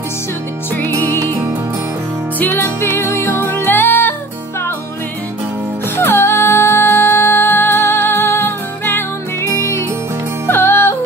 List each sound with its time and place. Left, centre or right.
0.7 s music: left
2.3 s music: left
5.9 s music: left